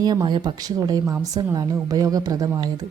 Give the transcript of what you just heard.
പക്ഷികളുടെ മാംസങ്ങളാണ് ഉപയോഗപ്രദമായത്.